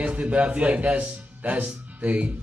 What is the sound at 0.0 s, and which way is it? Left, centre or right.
Speech, right.